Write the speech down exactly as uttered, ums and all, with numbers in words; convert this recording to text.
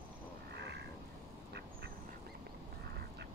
(no speech)